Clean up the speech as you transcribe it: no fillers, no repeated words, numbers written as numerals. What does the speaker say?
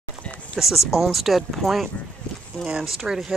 This is Olmsted Point, and straight ahead.